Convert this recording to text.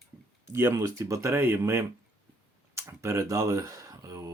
Ємності батареї ми передали.